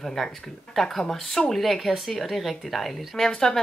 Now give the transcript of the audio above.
For en gang skyld. Der kommer sol i dag, kan jeg se, og det er rigtig dejligt. Men jeg vil stoppe med.